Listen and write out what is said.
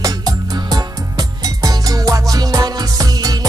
He's watching and he's seeing.